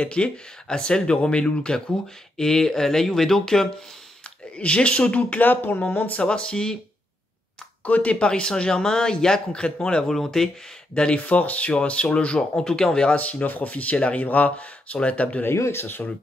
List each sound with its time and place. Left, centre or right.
0.0 s speech: left
2.3 s speech: centre
4.6 s speech: left
5.4 s speech: left
6.2 s speech: left
7.8 s speech: left
10.0 s speech: centre
11.1 s speech: left
12.5 s speech: centre
13.1 s speech: left
15.4 s speech: left